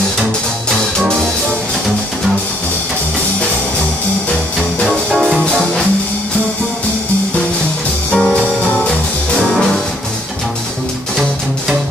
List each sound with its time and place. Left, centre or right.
4.8 s music: centre
5.4 s music: centre
8.1 s music: centre